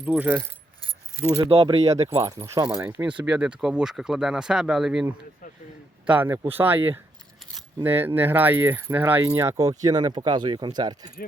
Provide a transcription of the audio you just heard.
Дуже, дуже добре і адекватно. Що маленький? Він собі де тако вушка кладе на себе, але він не кусає, не грає ніякого кіна, не показує концерти.